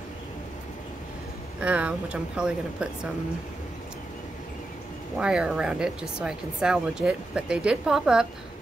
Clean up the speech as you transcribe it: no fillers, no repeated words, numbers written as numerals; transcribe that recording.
Which I'm probably going to put some wire around it just so I can salvage it. But they did pop up.